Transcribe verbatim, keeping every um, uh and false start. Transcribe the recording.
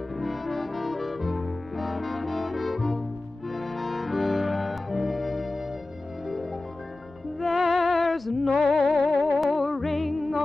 There's no ring.